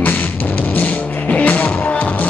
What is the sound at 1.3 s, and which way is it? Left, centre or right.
Music, left.